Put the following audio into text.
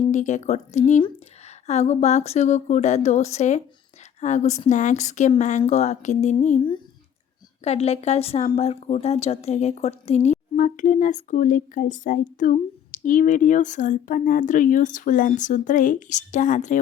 ತಿಂಡಿಗೆ ಕೊಡ್ತೀನಿ. ಹಾಗೂ ಬಾಕ್ಸಿಗೂ ಕೂಡ ದೋಸೆ ಹಾಗೂ ಸ್ನ್ಯಾಕ್ಸ್ಗೆ ಮ್ಯಾಂಗೋ ಹಾಕಿದ್ದೀನಿ. ಕಡಲೆಕಾಳು ಸಾಂಬಾರು ಕೂಡ ಜೊತೆಗೆ ಕೊಡ್ತೀನಿ. ಮಕ್ಕಳನ್ನ ಸ್ಕೂಲಿಗೆ ಕಳಿಸಾಯಿತು. ಈ ವಿಡಿಯೋ ಸ್ವಲ್ಪನಾದರೂ ಯೂಸ್ಫುಲ್ ಅನಿಸಿದ್ರೆ, ಇಷ್ಟ ಆದರೆ.